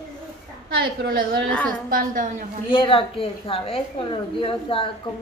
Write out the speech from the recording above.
Ay, pero le duele su espalda, doña Juanita. Y era que, ¿sabes? Solo Dios sabe cómo.